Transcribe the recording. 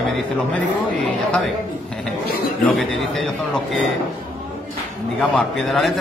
Me dicen los médicos y ya sabes, lo que te dicen ellos son los que, digamos, al pie de la letra.